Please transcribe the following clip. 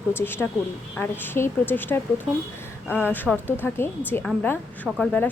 প্রচেষ্টা করি। আর সেই প্রচেষ্টার প্রথম শর্ত থাকে যে আমরা সকালবেলা।